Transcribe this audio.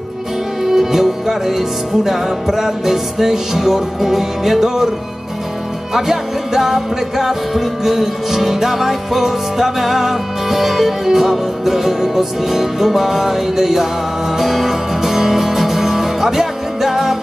Eu care spuneam prea lesne și oricui mi-e dor, abia când a plecat plângând și n-a mai fost a mea, m-am îndrăgostit numai de ea. Abia când a